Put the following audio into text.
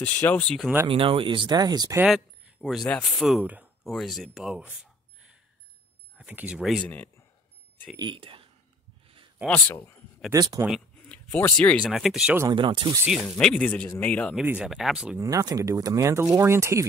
The show, so you can let me know, is that his pet or is that food or is it both? I think he's raising it to eat. Also, at this point, 4 series, and I think the show's only been on 2 seasons. Maybe these are just made up. Maybe these have absolutely nothing to do with the Mandalorian TV.